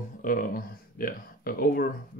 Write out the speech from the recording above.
over.